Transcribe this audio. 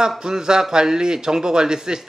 군사관리 정보관리.